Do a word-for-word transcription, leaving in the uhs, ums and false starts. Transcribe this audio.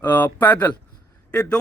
پیدل۔ ایہہ۔